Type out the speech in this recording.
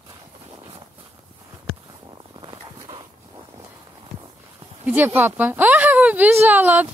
Где папа? А, убежала от